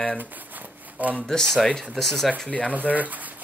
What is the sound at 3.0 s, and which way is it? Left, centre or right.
Speech, right.